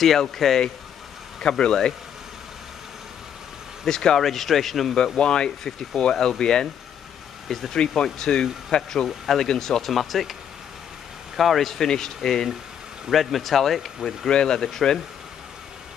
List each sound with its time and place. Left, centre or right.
0.0 s speech: centre
1.4 s speech: centre
3.8 s speech: centre
4.3 s speech: centre
11.3 s speech: centre
14.3 s speech: centre